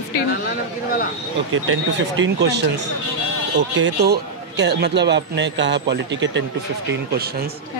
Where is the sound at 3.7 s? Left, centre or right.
Right.